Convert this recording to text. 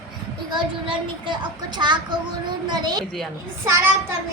ఇగో చూడండి, ఇక్కడ ఒక చాకు కూడా ఉన్నది. ఇది అను. ఇది సరే.